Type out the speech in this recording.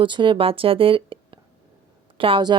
বছরের বাচ্চাদের ট্রাউজার।